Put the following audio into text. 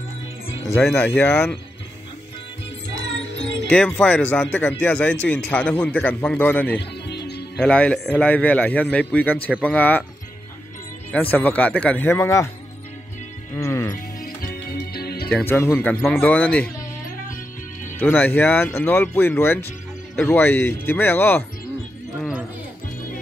Zainah hian campfire zan te kan tia, zain chu inthlahna hun te kan hmang dawn a ni. Helai velah hian meipui kan chhep anga, kan savakah te kan hem anga, tiang chuan hun kan hmang dawn a ni. Tunah hian a nawlpuiin ruai ti mai ang aw.